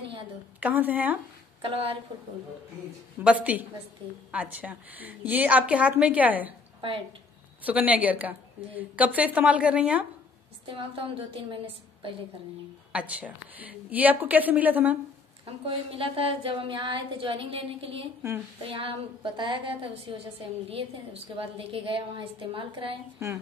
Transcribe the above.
यादव। कहाँ से हैं आप? कलवारी फुलपुर। बस्ती। बस्ती। अच्छा, ये आपके हाथ में क्या है? पैड। सुकन्या केयर का। जी। कब से इस्तेमाल कर रही हैं आप? इस्तेमाल तो हम 2-3 महीने से पहले कर रहे हैं। अच्छा, ये आपको कैसे मिला था मैम? हमको ये मिला था जब हम यहाँ आए थे ज्वाइनिंग लेने के लिए, तो यहाँ हम बताया गया था, उसी वजह से हम लिए थे। उसके बाद लेके गए वहाँ इस्तेमाल कराए।